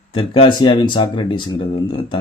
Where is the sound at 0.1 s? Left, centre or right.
Left.